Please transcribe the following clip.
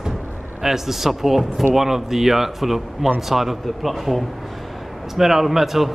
as the support for one of the for the one side of the platform. It's made out of metal.